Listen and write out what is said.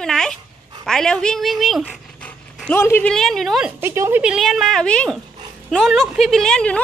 อยู่ไหน ไปเร็ววิ่งวิ่งวิ่ง นู่นพี่บิเลียนอยู่นู่นไปจูงพี่บิเลียนมาวิ่ง นู่นลูกพี่บิเลียนอยู่นู่น.